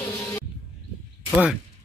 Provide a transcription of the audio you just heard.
Hoi.